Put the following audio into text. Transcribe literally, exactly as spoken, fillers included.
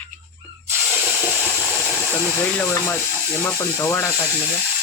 તમે જોઈ લો, એમાં એમાં પણ ધવાડા કાઢી નાખ્યા.